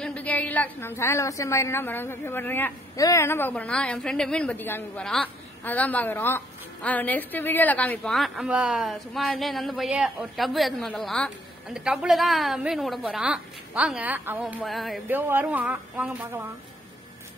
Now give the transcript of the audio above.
நம்ம சேனலை first time பார்க்குறீங்கன்னா மறக்காம சப்ஸ்கிரைப் பண்ணுறீங்க. இதில் என்ன பார்க்க போறோம்னா, என் ஃப்ரெண்டு மீன் பற்றி காமிக்க போகிறான். அதான் பார்க்குறோம். நெக்ஸ்ட் வீடியோவில் காமிப்பான். நம்ம சும்மா இருந்தே நடந்து போய் ஒரு டப்பு எடுத்துன்னு வந்துடலாம். அந்த டப்பில் தான் மீன் விட போகிறான். வாங்க, அவன் எப்படியோ வருவான், வாங்க பார்க்கலாம்.